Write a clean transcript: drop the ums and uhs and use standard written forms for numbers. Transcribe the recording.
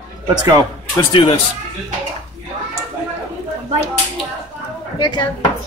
Let's go. Let's do this. Bye. Here it comes.